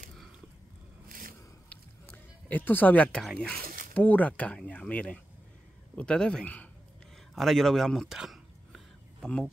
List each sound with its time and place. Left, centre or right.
2.4 s a man's voice: left
7.3 s a man's voice: centre
8.1 s a sound: centre